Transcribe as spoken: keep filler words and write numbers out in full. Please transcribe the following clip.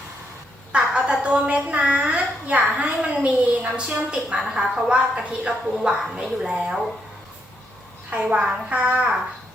ตักเอาแต่ตัวเม็ดนะ อย่าให้มันมีน้ำเชื่อมติดมานะคะ เพราะว่ากะทิเราปรุงหวานไว้อยู่แล้ว ไข่หวานค่ะ